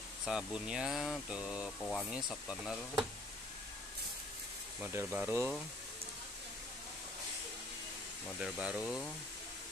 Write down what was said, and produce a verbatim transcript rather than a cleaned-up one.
Sabunnya untuk pewangi softener model baru, model baru.